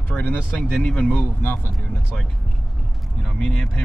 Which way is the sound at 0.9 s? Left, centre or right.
Left.